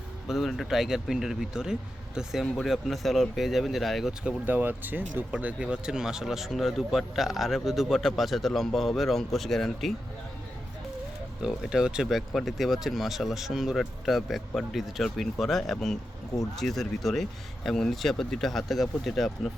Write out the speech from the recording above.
বলতে পারেন এটা টাইগার প্রিন্টের ভিতরে। তো সেম বডি আপনার সালোয়ার পেয়ে যাবেন, যেটা আড়াই গজ কাপড় দেওয়া আছে। দুপাট্টা দেখতে পাচ্ছেন মাশাআল্লাহ সুন্দর দুপাট্টা, আর দুপাট্টা 5 হাতে লম্বা হবে, রংকশ গ্যারান্টি। তো এটা হচ্ছে ব্যাক পার্ট দেখতে পাচ্ছেন মাশাআল্লাহ সুন্দর একটা back part digital print করা এবং গর্জিয়াসের ভিতরে। এবং নিচে আপনার দুইটা হাতা কাপড়, যেটা আপনার।